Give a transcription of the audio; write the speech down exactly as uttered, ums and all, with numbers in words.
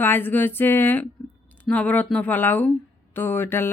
আজকে হচ্ছে নবরত্ন পোলাও, তো এটা।